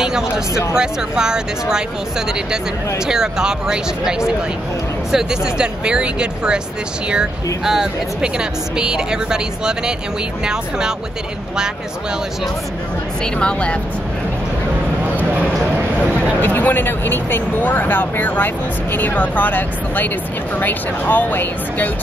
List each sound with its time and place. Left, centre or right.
0.7 s speech: centre
7.6 s speech: centre
13.2 s speech: centre
16.3 s speech: left